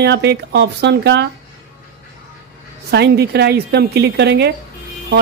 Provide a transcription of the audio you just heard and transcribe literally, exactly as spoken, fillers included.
यहाँ पे एक ऑप्शन का साइन दिख रहा है, इस पर हम क्लिक करेंगे। और।